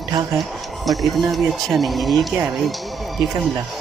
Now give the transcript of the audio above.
ठाक है, बट इतना भी अच्छा नहीं है। ये क्या है भाई, ये क्या मिला?